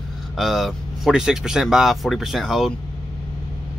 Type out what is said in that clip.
46% buy, 40% hold.